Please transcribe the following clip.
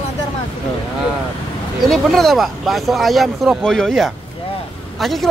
Lancar, Mas. Ini bener tak, Pak? Bakso ayam Surabaya, iya? Ya. Iki.